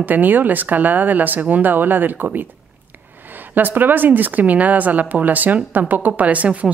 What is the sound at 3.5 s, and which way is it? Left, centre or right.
Speech, right.